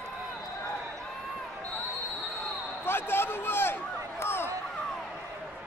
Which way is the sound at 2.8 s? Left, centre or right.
Left.